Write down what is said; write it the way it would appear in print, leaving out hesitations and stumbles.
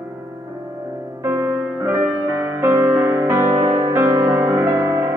(no speech)